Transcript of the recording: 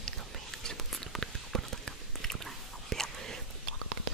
Também.